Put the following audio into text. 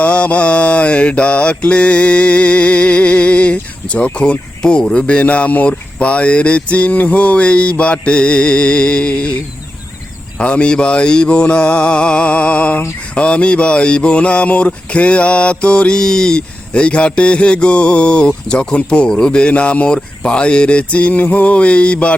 আমায় ডাকলে, যখন পড়বে না মোর পায়ের চিহ্ন এই বাটে, আমি বাইব না, আমি বাইব না মোর খেয়া তরি এই ঘাটে হে গো, যখন পড়বে না মোর পায়ের চিহ্ন এই বাটে।